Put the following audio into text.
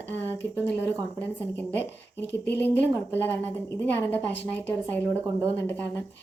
കിട്ടുമെന്നുള്ളൊരു confidence എനിക്കുണ്ട്. ഇനി കിട്ടിയില്ലെങ്കിലും കുഴപ്പമില്ല, കാരണം ഇത് ഞാൻ എന്റെ പാഷനായിട്ട് ഒരു സൈഡിലൂടെ കൊണ്ടുപോകുന്നുണ്ട്. കാരണം